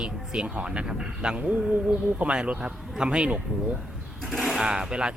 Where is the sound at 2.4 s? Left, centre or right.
Right.